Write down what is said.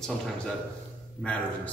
Sometimes that matters in